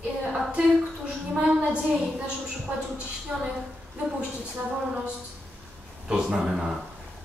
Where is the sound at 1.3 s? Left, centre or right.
Centre.